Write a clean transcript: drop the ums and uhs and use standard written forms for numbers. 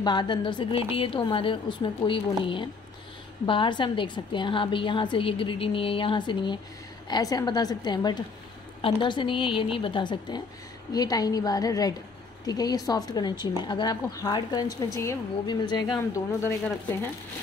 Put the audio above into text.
बात अंदर से ग्रीटी है तो हमारे उसमें कोई वो नहीं है, बाहर से हम देख सकते हैं, हाँ भाई यहाँ से ये ग्रीटी नहीं है, यहाँ से नहीं है, ऐसे हम बता सकते हैं, बट अंदर से नहीं है ये नहीं बता सकते हैं। ये टाइनी बार है रेड, ठीक है, ये सॉफ्ट क्रंची में। अगर आपको हार्ड क्रंच में चाहिए वो भी मिल जाएगा, हम दोनों तरह का रखते हैं।